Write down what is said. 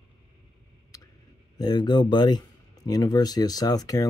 There you go, buddy. University of South Carolina.